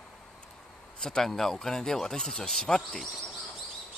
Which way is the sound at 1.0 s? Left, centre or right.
Centre.